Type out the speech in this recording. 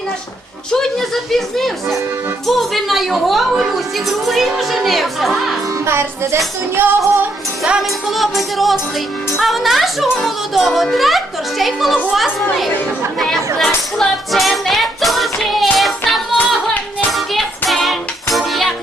Наш чуть не запізнився. Був би на його Улюсі, другий оженився. Мерседес у нього, сам він хлопець рослий, а в нашого молодого трактор ще й колгоспний. Не плач, хлопче, не тужи, самого не кисне. Як